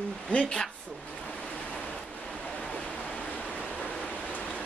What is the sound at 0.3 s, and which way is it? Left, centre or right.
Speech, left.